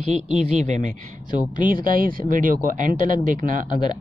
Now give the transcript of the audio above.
ही easy way में। So please guys, video को and तक देखना। अगर